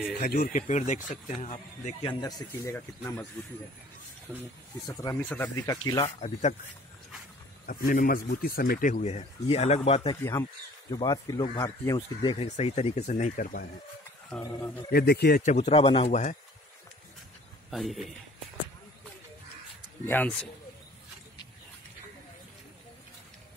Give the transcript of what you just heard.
खजूर के पेड़ देख सकते हैं आप। देखिए अंदर से किले का कितना मजबूती है। ये 17वीं शताब्दी का किला अभी तक अपने में मजबूती समेटे हुए है। ये अलग बात है कि हम जो बात के लोग भारतीय हैं उसकी देख रेख सही तरीके से नहीं कर पाए हैं। ये देखिए चबूतरा बना हुआ है। आइए ध्यान से।